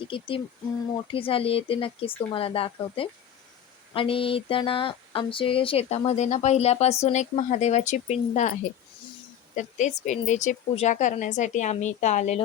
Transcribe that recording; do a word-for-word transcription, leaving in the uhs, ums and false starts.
ती किती मोठी झाली आहे ते नक्कीच तुम्हाला दाखवते. आणि इथं ना आमच्या शेतामध्ये ना पहिल्यापासून एक महादेवाची पिंड आहे, तर तेच पिंडेची पूजा करण्यासाठी आम्ही इथं आलेलो.